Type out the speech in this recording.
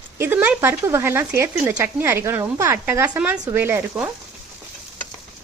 இது மாதிரி பருப்பு வகையெல்லாம் சேர்த்து இந்த சட்னி அரைக்கணும், ரொம்ப அட்டகாசமான சுவையில் இருக்கும்.